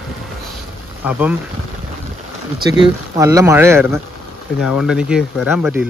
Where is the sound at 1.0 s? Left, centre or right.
Centre.